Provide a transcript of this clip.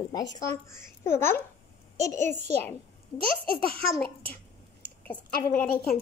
Bicycle. Here we go. It is here. This is the helmet, because everybody can.